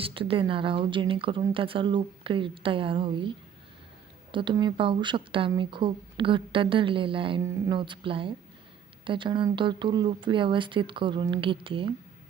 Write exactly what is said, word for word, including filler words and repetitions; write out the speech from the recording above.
देणार आहोत, जेणेकरून त्याचा लूप क्रिएट तयार होईल. तर तुम्ही पाहू शकता, मी खूप घट्ट धरलेला आहे नोज प्लायर. त्याच्यानंतर तो लूप व्यवस्थित करून घेते.